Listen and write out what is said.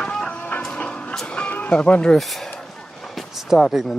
I wonder if starting the